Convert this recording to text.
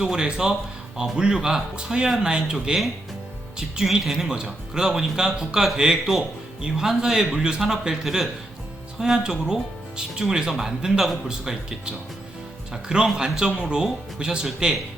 쪽으로 해서 물류가 서해안 라인 쪽에 집중이 되는 거죠. 그러다 보니까 국가 계획도 이 환서해 물류 산업벨트를 서해안 쪽으로 집중을 해서 만든다고 볼 수가 있겠죠. 자, 그런 관점으로 보셨을 때